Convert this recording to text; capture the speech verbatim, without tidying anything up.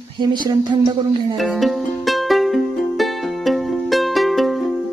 हे मिश्रण थंड करून घेणार आहे.